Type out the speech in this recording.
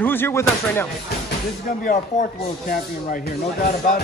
Who's here with us right now? This is going to be our fourth world champion right here, no doubt about